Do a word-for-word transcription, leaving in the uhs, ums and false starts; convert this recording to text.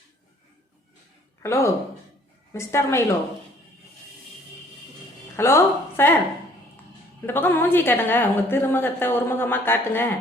Hello mister Milo, hello sir, இந்த பக்கம் மூஞ்சி காட்டுங்க. உங்கள் திருமுகத்தை ஒரு முகமாக காட்டுங்க.